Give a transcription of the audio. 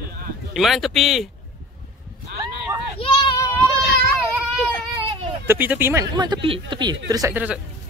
Iman tepi. Tepi, tepi Iman. Iman tepi, tepi. Terus side, terus side.